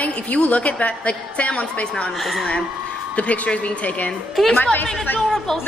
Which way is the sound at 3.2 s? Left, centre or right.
Left.